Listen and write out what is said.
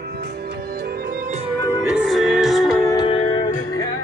This is where the